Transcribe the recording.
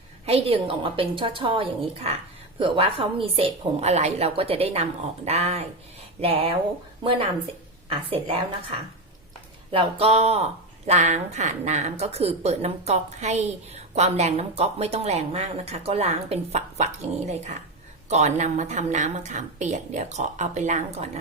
ให้ดึงออกมาเป็นช่อๆอย่างนี้ค่ะ เผื่อว่าเขามีเศษผงอะไรเราก็จะได้นำออกได้ แล้วเมื่อนำเสร็จแล้วนะคะ เราก็ล้างผ่านน้ำก็คือเปิดน้ำก๊อกให้ความแรงน้ำก๊อกไม่ต้องแรงมากนะคะ ก็ล้างเป็นฝักๆอย่างนี้เลยค่ะ ก่อนนำมาทำน้ำมะขามเปียกเดี๋ยวขอเอาไปล้างก่อนนะ